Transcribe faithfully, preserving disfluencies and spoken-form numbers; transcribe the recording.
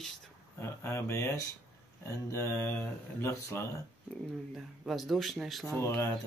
A B S en de luchtslangen. Ну, да, воздушные шланги. Voorraad.